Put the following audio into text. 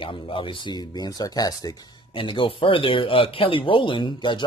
I'm obviously being sarcastic. And to go further, Kelly Rowland got